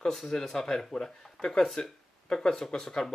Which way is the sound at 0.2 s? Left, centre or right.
Centre.